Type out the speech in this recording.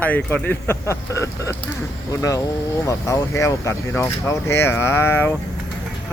ยก่อนนี่ พุ่นน่ะ โอ้ มาเข้าแถวกันพี่น้อง เข้าแถว